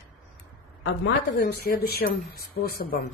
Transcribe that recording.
Обматываем следующим способом.